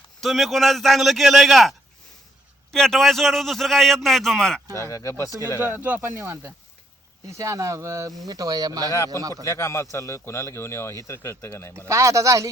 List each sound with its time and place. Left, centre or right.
0.2 s a man's voice: centre
2.7 s a man's voice: centre
4.7 s speech: left
5.6 s speech: right
6.1 s speech: right
8.3 s speech: right
9.3 s speech: left
11.9 s speech: right